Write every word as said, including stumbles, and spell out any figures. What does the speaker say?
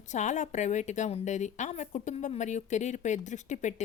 చాలా ప్రైవేట్గా ఉండేది. ఆమె కుటుంబం మరియు కెరీర్పై దృష్టి పెట్టింది.